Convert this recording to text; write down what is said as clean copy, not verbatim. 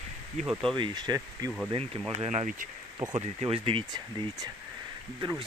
І готовий ще півгодинки, може навіть походити. Ось дивіться, дивіться. Друзі.